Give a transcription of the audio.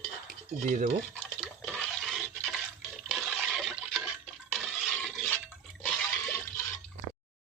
দিয়ে দেব।